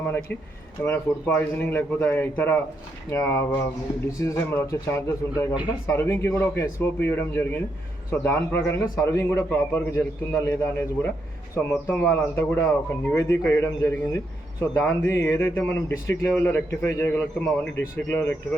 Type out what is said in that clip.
మనకి ఏమైనా food poisoning లేకపోతే ఇతర డిసీజెస్ ఏమైనా వచ్చే ఛాన్సెస్ ఉంటాయి కాబట్టి సర్వింగ్కి కూడా ఒక ఎస్ఓపి ఇవ్వడం జరిగింది. సో దాని ప్రకారంగా సర్వింగ్ కూడా ప్రాపర్గా జరుగుతుందా లేదా అనేది కూడా సో మొత్తం వాళ్ళంతా కూడా ఒక నివేదిక వేయడం జరిగింది. సో దాన్ని ఏదైతే మనం డిస్ట్రిక్ట్ లెవెల్లో రెక్టిఫై చేయగలుగుతామో అవన్నీ district level rectify.